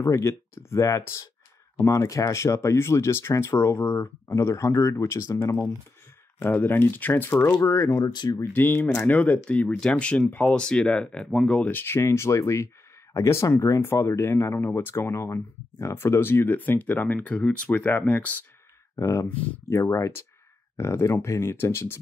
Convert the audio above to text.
Whenever I get that amount of cash up, I usually just transfer over another 100, which is the minimum that I need to transfer over in order to redeem. And I know that the redemption policy at OneGold has changed lately. I guess I'm grandfathered in. I don't know what's going on. For those of you that think that I'm in cahoots with APMEX, yeah, right. They don't pay any attention to